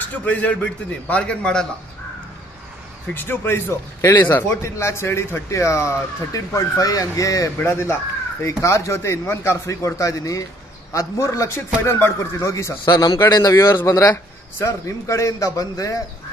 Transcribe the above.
ಇಷ್ಟು ಪ್ರೈಸ್ ಹೇಳಿ ಬಿಡ್ತೀನಿ, ಬಾರ್ಗೇನ್ ಮಾಡಲ್ಲ, ಫಿಕ್ಸ್ಡ್ ಪ್ರೈಸು. ಹೇಳಿ ಸರ್. 14 ಲ್ಯಾಕ್ಸ್ ಹೇಳಿ 13.5 ಹಂಗೆ ಬಿಡೋದಿಲ್ಲ. ಈ ಕಾರ್ ಜೊತೆ ಇನ್ನೊಂದು ಕಾರ್ ಫ್ರೀ ಕೊಡ್ತಾ ಇದ್ದೀನಿ. 13 ಲಕ್ಷಕ್ಕೆ ಫೈನಲ್ ಮಾಡ್ಕೊಡ್ತೀನಿ, ಹೋಗಿ ಸರ್. ಸರ್, ನಮ್ಮ ಕಡೆಯಿಂದ ವ್ಯೂವರ್ಸ್ ಬಂದ್ರೆ? ಸರ್, ನಿಮ್ಮ ಕಡೆಯಿಂದ ಬಂದ್ರೆ.